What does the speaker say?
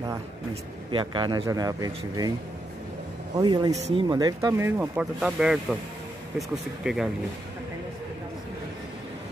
Lá, PK na janela pra gente ver, hein? Olha lá em cima, deve estar mesmo, a porta tá aberta, ó. Ver se consigo pegar ali.